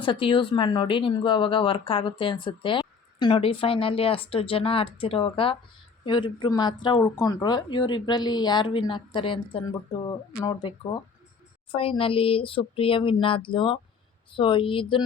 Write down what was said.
ಸತಿ ಯೂಸ್ ಮಾಡಿ ನೋಡಿ, ನಿಮಗೂ ಆವಾಗ ವರ್ಕ್ ಆಗುತ್ತೆ ಅನಿಸುತ್ತೆ. ನೋಡಿ, ಫೈನಲಿ ಅಷ್ಟು ಜನ ಆಡ್ತಿರೋವಾಗ ಇವರಿಬ್ಬರು ಮಾತ್ರ ಉಳ್ಕೊಂಡ್ರು. ಇವರಿಬ್ಬರಲ್ಲಿ ಯಾರು ವಿನ್ ಆಗ್ತಾರೆ ಅಂತಂದ್ಬಿಟ್ಟು ನೋಡಬೇಕು. Finally Supriya win ಆದ್ಲು. ಸೊ ಇದನ್ನು.